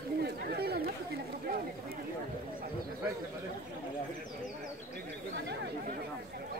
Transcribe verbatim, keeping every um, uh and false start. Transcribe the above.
Teil on natukene probleeme.